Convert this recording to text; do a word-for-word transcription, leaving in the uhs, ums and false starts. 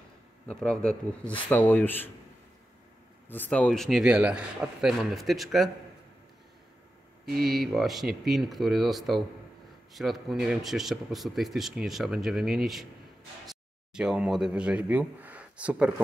Naprawdę tu zostało już, zostało już niewiele. A tutaj mamy wtyczkę i właśnie pin, który został w środku. Nie wiem, czy jeszcze po prostu tej wtyczki nie trzeba będzie wymienić. Dzieło młody wyrzeźbił. Super.